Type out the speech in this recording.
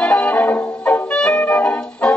(no speech)